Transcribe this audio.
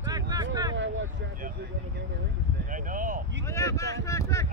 Back, back, back. I watch Champions League on the normal English. I know. Yeah, back, back, back.